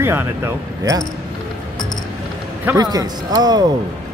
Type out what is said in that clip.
On it though. Yeah. Come on. Briefcase. Oh.